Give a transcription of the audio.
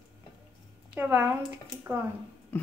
Yeah, but I want to keep going.